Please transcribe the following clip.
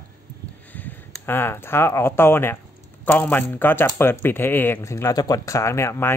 ถ้า auto เนี่ยกล้องมันก็จะเปิดปิดให้เอง ถึงเราจะกดค้างเนี่ยม่าน